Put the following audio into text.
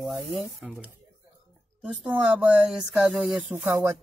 आइए दोस्तों, अब इसका जो ये सूखा हुआ।